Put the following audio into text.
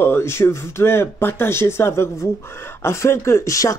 Je voudrais partager ça avec vous afin que chaque